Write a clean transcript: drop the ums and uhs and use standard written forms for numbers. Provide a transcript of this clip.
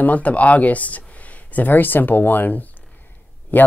The month of August is a very simple one.